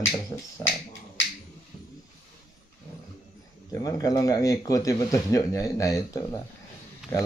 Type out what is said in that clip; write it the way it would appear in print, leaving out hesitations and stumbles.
Tersesat. Cuman kalau nggak ngikuti petunjuknya, nah itulah.